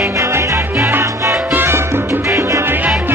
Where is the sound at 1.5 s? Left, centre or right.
Right.